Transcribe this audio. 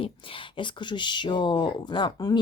Я скажу, що вона.